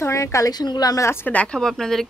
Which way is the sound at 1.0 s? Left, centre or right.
Left.